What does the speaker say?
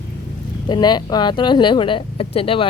പിന്നെ മാത്രമല്ല ഇവിടെ അച്ഛന്റെ.